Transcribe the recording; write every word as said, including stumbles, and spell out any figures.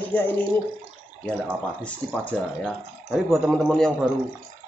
Ini ini ya enggak apa-apa, di skip aja ya. Tapi buat teman-teman yang baru.